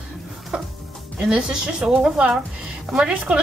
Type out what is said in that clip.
And this is just oil and flour. And we're just going to